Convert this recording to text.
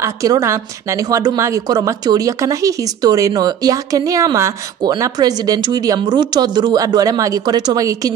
Akĩrora na nĩho andũ magĩkorwo makĩũria kana hihi story ĩno yake nĩ yama, kuona President William Ruto through andũ arĩa magĩkoretwo magĩkinya.